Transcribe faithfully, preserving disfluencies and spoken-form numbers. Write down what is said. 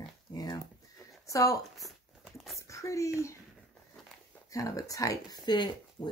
Yeah. So it's, it's pretty kind of a tight fit with.